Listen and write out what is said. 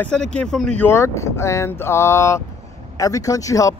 I said it came from New York, and every country helped.